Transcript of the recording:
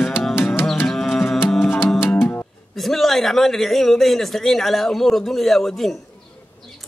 بسم الله الرحمن الرحيم، وبه نستعين على أمور الدنيا والدين.